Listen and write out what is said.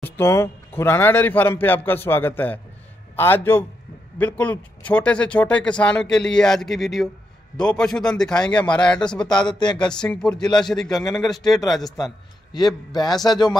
दोस्तों, Khurana dairy farm पे आपका स्वागत है। आज जो बिल्कुल छोटे से छोटे किसानों के लिए आज की वीडियो दो पशुधन दिखाएंगे। हमारा एड्रेस बता देते हैं, गजसिंहपुर, जिला श्री गंगानगर, स्टेट राजस्थान। ये भैंस है जो।